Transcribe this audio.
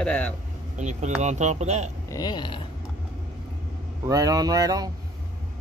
Out. And you put it on top of that. Yeah. Right on, right on.